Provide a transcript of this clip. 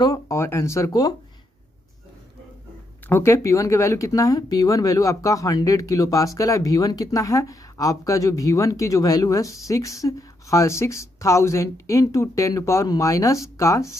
और आंसर को। Okay, P1 के वैल्यू कितना है, P1 value आपका 100 किलो पास्कल है। V1 कितना है आपका, जो V1 की जो वैल्यू है 6000 into 10 power minus का।